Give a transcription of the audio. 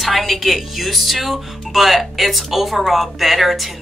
Time to get used to, but it's overall better.